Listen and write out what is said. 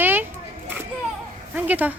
한 개 더.